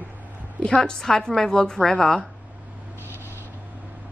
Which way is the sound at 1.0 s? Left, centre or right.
Centre.